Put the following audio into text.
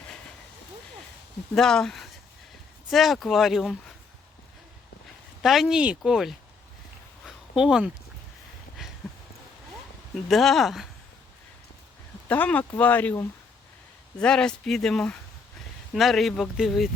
Да, це акваріум. Та ні, Коль. Он. Да. Там акваріум. Зараз підемо на рибок дивитися.